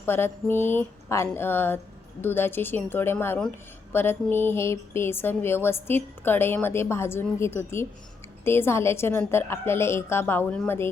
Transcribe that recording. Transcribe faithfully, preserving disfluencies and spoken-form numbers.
परत मी पान दुधाचे शिंतोडे मारून परत मी हे बेसन व्यवस्थित कढईमध्ये भाजून घेत होती. ते झाल्याच्यानंतर आपल्याला एका बाऊलमध्ये.